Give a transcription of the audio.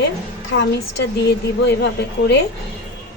খামিজটা দিয়ে দিব এভাবে করে।